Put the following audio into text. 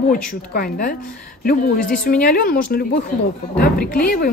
Рабочую ткань, да, любую. Здесь у меня лен, можно любой хлопок, да, приклеиваем.